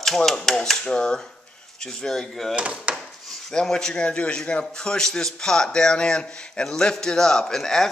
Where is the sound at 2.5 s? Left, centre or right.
Right.